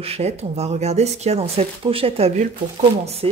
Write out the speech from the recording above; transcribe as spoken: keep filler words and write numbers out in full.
Pochette, on va regarder ce qu'il y a dans cette pochette à bulles pour commencer.